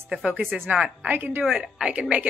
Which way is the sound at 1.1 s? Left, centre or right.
Right.